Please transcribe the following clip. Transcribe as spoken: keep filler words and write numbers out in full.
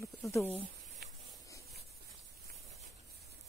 Look at the door.